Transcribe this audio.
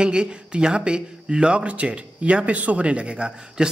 तो यहाँ पे लॉग्ड चैट यहाँ पे शो होने लगेगा।